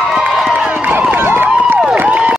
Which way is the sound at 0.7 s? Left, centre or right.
Right.